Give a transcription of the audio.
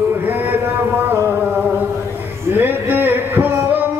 है रवा, ये देखो।